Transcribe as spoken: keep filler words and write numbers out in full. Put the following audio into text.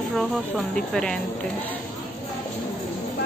Rojos son diferentes.